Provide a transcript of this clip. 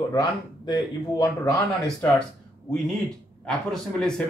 If we want to run on Struts, we need approximately 7.